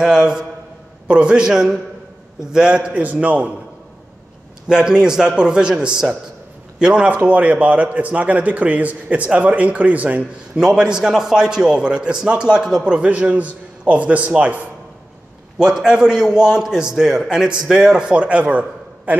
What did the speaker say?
Have provision that is known. That means that provision is set. You don't have to worry about it. It's not going to decrease. It's ever increasing. Nobody's going to fight you over it. It's not like the provisions of this life. Whatever you want is there, and it's there forever. And